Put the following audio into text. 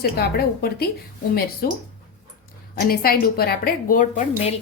તો આપણે ઉપરથી ઉમેરશું અને સાઈડ ઉપર આપણે ગોળ પણ મેલ્ટ.